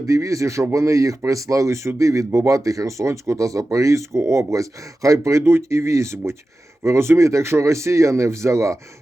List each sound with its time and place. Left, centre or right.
0.0 s speech: right